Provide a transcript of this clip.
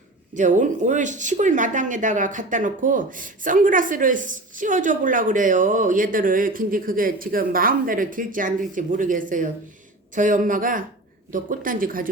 이제 올 시골 마당에다가 갖다 놓고 선글라스를 씌워줘 보려고 그래요, 얘들을. 근데 그게 지금 마음대로 될지 안 될지 모르겠어요. 저희 엄마가 너 꽃단지 가지고.